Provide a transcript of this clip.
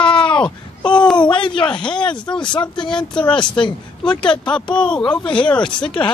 Oh, wave your hands. Do something interesting. Look at Pappou over here. Stick your